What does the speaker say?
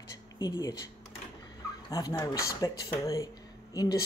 Idiot. I have no respect for the industry.